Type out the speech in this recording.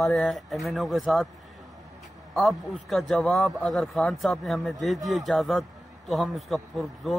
हमारे MNO के साथ। अब उसका जवाब अगर खान साहब ने हमें दे दी इजाज़त तो हम उसका पुरजोर।